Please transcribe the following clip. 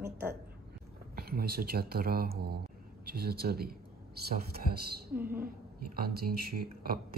Method。 MySejahtera 哦，就是这里 self test，你按进去 update。